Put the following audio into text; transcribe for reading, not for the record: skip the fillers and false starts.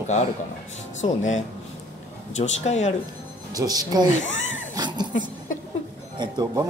かあるかな。そうね、女子会やる。女子会。バ。